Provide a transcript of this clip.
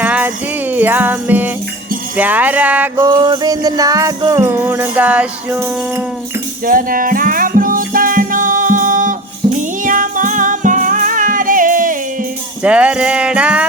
આજી અમે પ્યારા ગોવિંદના ગુણ ગાશું. ચરણામૃતનો નિયમ મારે. ચરણા.